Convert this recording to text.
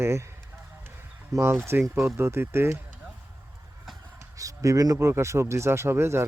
Mulching পদ্ধতিতে বিভিন্ন প্রকার সবজি চাষ হবে, যার।